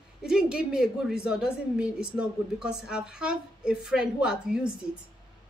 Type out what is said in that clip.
It didn't give me a good result doesn't mean it's not good, because I've have a friend who have used it.